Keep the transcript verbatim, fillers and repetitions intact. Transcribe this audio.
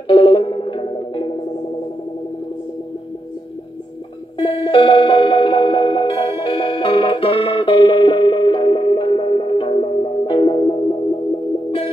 (no speech)